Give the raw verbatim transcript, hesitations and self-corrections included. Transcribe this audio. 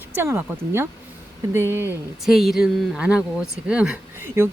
출장을 왔거든요. 근데 제 일은 안 하고 지금 여기.